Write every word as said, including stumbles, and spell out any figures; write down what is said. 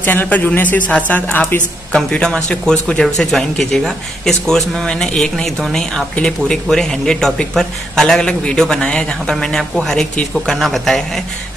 Channel पर जुड़ने से साथ साथ आप इस computer master course को जरूर से ज्वाइन कीजिएगा। इस कोर्स में मैंने एक नहीं दो नहीं आपके लिए पूरे पूरे हंड्रेड टॉपिक पर अलग अलग वीडियो बनाया है, जहां पर मैंने आपको हर एक चीज़ को करना बताया है।